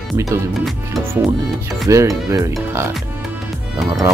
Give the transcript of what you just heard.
Mi tokim yu, disla phone, it's very, very hard long